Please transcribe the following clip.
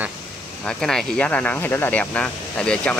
Đấy, cái này thì dát ra nắng thì rất là đẹp nè, tại vì ở trong.